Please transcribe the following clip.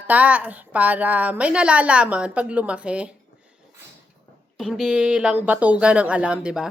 Para may nalalaman pag lumaki. Hindi lang batugan ang alam, di ba?